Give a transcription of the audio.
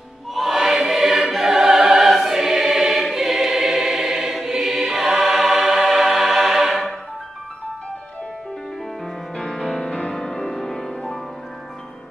I hear music in the air.